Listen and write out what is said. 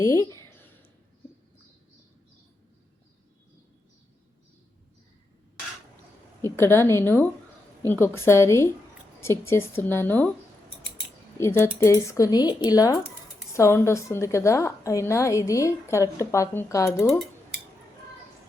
ఇక్కడ నేను ఇంకొకసారి చెక్ చేస్తున్నాను. ఇది తీసుకుని ఇలా సౌండ్ వస్తుంది కదా, అయినా ఇది కరెక్ట్ పాకం కాదు.